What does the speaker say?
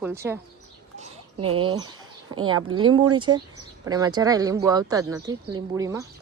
ફૂલ છે ને અહીંયા આપણી લીંબુડી છે, પણ એમાં જરાય લીંબુ આવતા જ નથી લીંબુડીમાં.